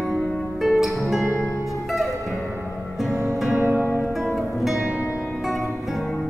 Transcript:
(no speech)